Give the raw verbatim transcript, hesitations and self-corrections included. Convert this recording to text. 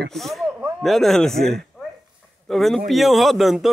Né, dona Lucinha? Tô vendo um peão rodando, tô.